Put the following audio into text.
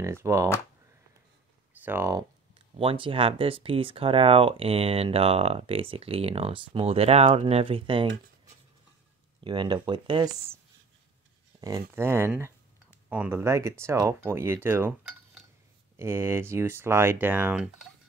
As well. So once you have this piece cut out and basically, you know, smooth it out and everything, you end up with this. And then on the leg itself, what you do is you slide down.